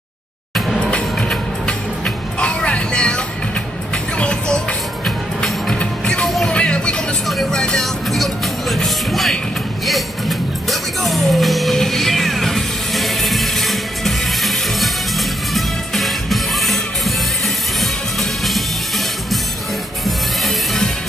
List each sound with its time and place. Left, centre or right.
0.7 s music: centre
4.2 s music: centre
6.2 s music: centre
6.5 s music: centre
7.2 s music: centre
20.1 s music: centre